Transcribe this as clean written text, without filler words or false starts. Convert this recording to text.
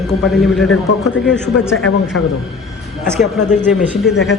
Company লিমিটেডের পক্ষ থেকে শুভেচ্ছা এবং স্বাগত। আজকে আপনাদের যে মেশিনটি দেখা।